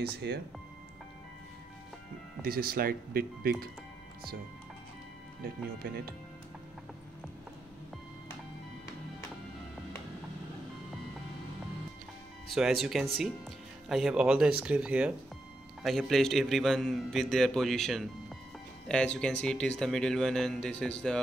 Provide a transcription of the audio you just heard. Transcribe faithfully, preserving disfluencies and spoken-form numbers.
Is here. This is slight bit big, so let me open it. So as you can see, I have all the script here. I have placed everyone with their position. As you can see, it is the middle one and this is the